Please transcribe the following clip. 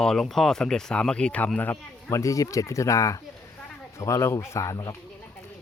หลวงพ่อสำเร็จสามัคคีธรรมนะครับ วันที่ 27 มิถุนายน2563นะครับ